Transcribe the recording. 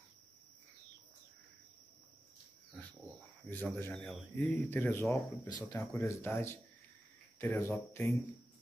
Visão da janela. E Teresópolis, o pessoal tem uma curiosidade. Teresópolis tem.